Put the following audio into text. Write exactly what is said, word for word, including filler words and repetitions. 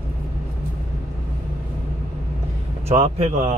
저 앞에가.